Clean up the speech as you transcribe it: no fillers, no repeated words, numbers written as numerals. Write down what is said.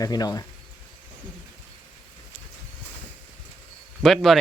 พี่น้อง เบิดบ่